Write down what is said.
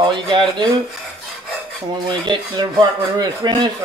All you got to do, when we get to the part where it's finished,